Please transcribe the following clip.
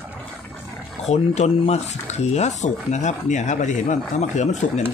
คนจนมะเขือสุกนะครับเนี่ยครับเราจะเห็นว่าถ้ามะเขือมันสุกเนี่ย